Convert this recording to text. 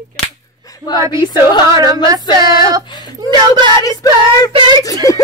Why be so hard on myself? Nobody's perfect.